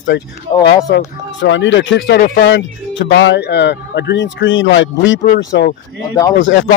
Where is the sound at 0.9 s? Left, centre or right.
Left.